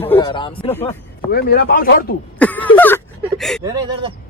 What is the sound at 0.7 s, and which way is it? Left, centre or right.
Speech, centre.